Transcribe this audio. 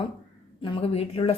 നമുക്ക് വീട്ടിലുള്ള